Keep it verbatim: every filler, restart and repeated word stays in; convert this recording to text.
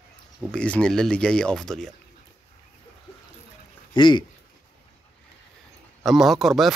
وبإذن الله اللي جاي أفضل يعني. إيه اما هاكر بقى.